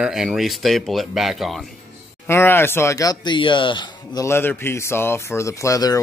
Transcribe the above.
And restaple it back on. All right, so I got the leather piece off, or the pleather,